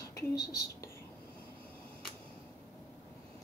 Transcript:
To use this today.